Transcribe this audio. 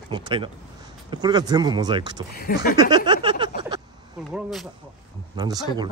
もったいな。これが全部モザイクと。これご覧ください。何ですかこれ。